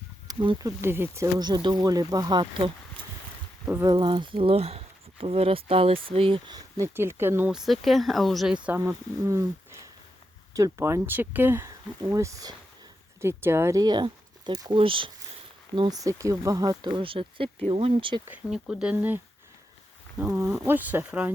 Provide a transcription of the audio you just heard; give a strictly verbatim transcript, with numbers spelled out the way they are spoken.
Ну, тут, дивіться, вже доволі багато повилазило, повиростали свої не тільки носики, а вже й саме тюльпанчики. Ось фритярія, також носиків багато вже. Це піончик нікуди не. Ось шафран.